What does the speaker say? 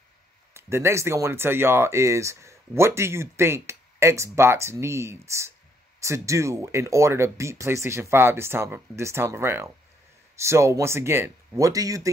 The next thing I want to tell y'all is, what do you think Xbox needs to do in order to beat PlayStation 5 this time around? So once again, what do you think